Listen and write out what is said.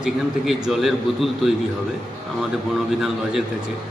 যেখান থেকে জলের বোতল তৈরি হবে আমাদের বনবিধান লজের কাছে।